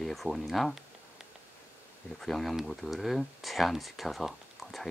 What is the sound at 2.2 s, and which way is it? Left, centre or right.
Speech, centre.